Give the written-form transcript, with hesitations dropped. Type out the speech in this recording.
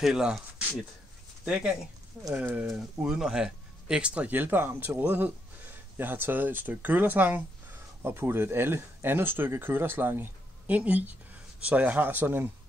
Piller et dæk af, uden at have ekstra hjælpearm til rådighed. Jeg har taget et stykke kølerslange og puttet et andet stykke kølerslange ind i, så jeg har sådan en